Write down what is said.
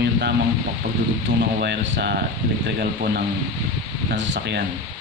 Yung tamang pagdudugtong ng wire sa electrical po ng sasakyan.